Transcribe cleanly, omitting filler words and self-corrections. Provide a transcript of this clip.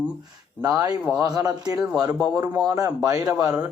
நாய் வாகனத்தில் வருபவருமான பைரவர்.